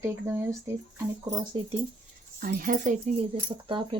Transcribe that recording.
एकदम व्यवस्थित आणि क्रॉस येते आणि ह्या साईडने घ्यायचं फक्त आपल्याला.